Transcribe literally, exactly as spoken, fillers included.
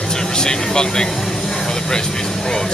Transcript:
To receive the funding for the British Peace Abroad.